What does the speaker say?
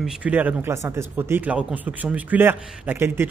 Musculaire et donc la synthèse protéique, la reconstruction musculaire, la qualité de